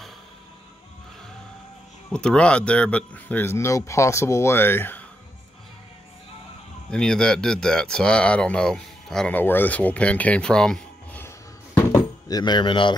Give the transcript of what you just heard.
with the rod there, but there's no possible way any of that did that. So I don't know. I don't know where this oil pan came from. It may or may not.